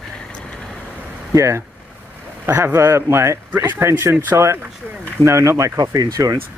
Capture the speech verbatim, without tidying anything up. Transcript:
Yeah. I have uh, my British pension, so I, no, not my coffee insurance.